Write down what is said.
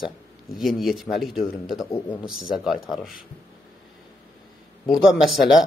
Yeniyetməlik dövründə də o onu sizə qaytarır. Burada məsələ